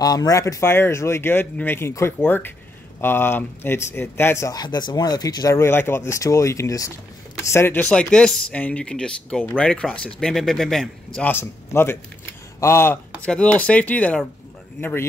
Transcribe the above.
Rapid fire is really good. You're making quick work. That's one of the features I really like about this tool. You can just set it just like this, and you can just go right across this. Bam, bam, bam, bam, bam. It's awesome. Love it. It's got the little safety that I never